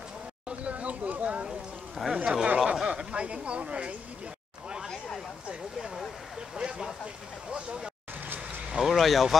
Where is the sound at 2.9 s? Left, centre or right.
Centre.